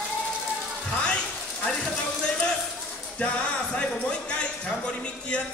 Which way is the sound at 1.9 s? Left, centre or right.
Centre.